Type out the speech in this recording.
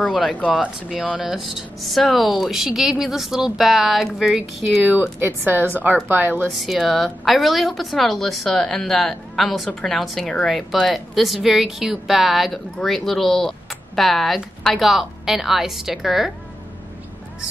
What I got, to be honest. So she gave me this little bag, very cute. It says Art by Alicia. I really hope it's not Alyssa and that I'm also pronouncing it right, but this very cute bag, great little bag. I got an eye sticker.